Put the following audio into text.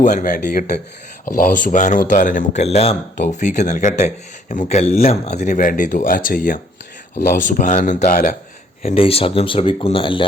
വേണ്ടിയിട്ട് അള്ളാഹു സുബ്ഹാനഹു വ തആല നമുക്കെല്ലാം തൗഫീക്ക് നൽകട്ടെ. നമുക്കെല്ലാം അതിനു വേണ്ടി ദുആ ചെയ്യാം. അള്ളാഹു സുബ്ഹാനഹു വ തആല എന്റെ ഈ ശബ്ദം ശ്രവിക്കുന്ന എല്ലാ